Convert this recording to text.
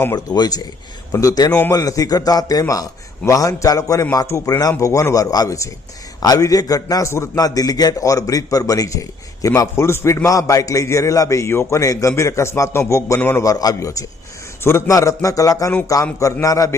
મળતું હોય છે, પરંતુ તેનો અમલ નથી કરતા તેમાં વાહન ચાલકોને માઠું પરિણામ ભોગવવાનો વારો આવે છે. આવી જ એક ઘટના સુરતના દિલ્હીગેટ ઓવરબ્રિજ પર બની છે, જેમાં ફૂલ સ્પીડમાં બાઇક લઈ જઈ રહેલા બે યુવકોને ગંભીર અકસ્માતનો ભોગ બનવાનો વારો આવ્યો છે. સુરતમાં રત્ન કલાકારનું કામ કરનારા બે